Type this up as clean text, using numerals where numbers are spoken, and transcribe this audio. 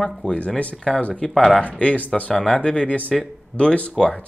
Coisa. Nesse caso aqui, parar e estacionar deveria ser dois cortes.